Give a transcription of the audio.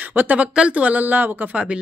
व तवक्कलतु अलल्लाह व कफ़ा।